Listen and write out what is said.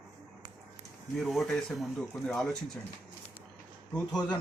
మీరు ఓటు వేసే ముందు కొంచెం ఆలోచించండి. 2000.